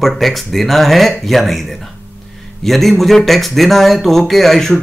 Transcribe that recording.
पर टैक्स देना है या नहीं देना। यदि मुझे टैक्स देना है तो okay, I should.